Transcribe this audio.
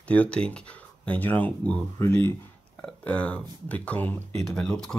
Do you think Nigeria will really become a developed country?